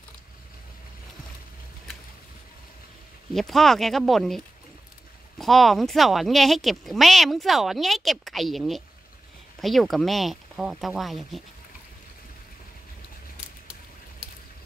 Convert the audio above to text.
เดี๋ยวพ่อแกก็บ่นนี่ พ่อมึงสอนไงให้เก็บแม่มึงสอนไงให้เก็บไข่อย่างงี้ พออยู่กับแม่พ่อต้องว่าอย่างนี้